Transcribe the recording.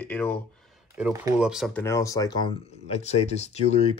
It'll pull up something else, like on, like say this jewelry.